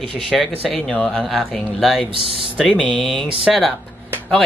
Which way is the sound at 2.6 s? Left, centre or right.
Centre.